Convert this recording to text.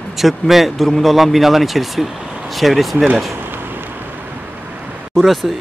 Çökme durumunda olan binaların içerisi çevresindeler. Burası.